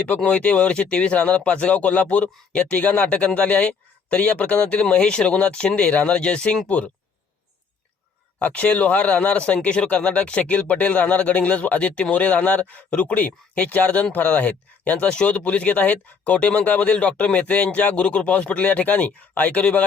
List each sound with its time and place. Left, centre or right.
0.3 s a man's voice: left
2.7 s a man's voice: left
8.4 s a man's voice: left
15.1 s a man's voice: left
16.3 s a man's voice: left